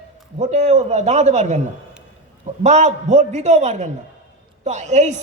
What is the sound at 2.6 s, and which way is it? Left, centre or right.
A man's voice, right.